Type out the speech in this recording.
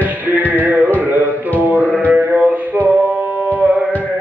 Still.